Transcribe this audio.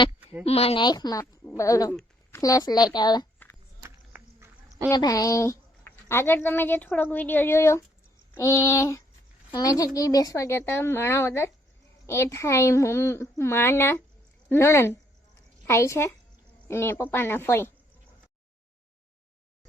મને આંખમાં flash light આવે. અને ભાઈ, આગળ તમે જે થોડોક વિડીયો જોયો એ અમે જગ્યાએ બેસવા ગયા હતા માણાવદર, એ થાય માના નણંદ થાય છે અને પપ્પાના ફઈ.